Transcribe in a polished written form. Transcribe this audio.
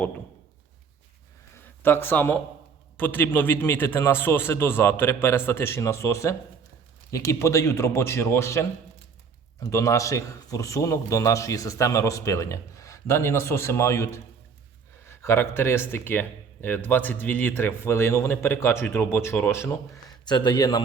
Так само потрібно відмітити насоси, дозатори, перистатичні насоси, які подають робочий розчин до наших форсунок, до нашої системи розпилення. Дані насоси мають характеристики 22 літри в хвилину, вони перекачують робочого розчину. Це дає нам